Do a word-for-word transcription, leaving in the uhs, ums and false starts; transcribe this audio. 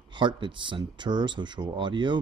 Heartbeat Center, social audio.